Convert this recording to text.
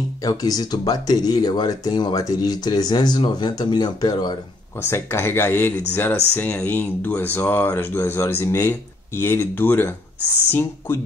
É o quesito bateria, ele agora tem uma bateria de 390 mAh. Consegue carregar ele de 0 a 100 aí em 2 horas, 2 horas e meia. E ele dura 5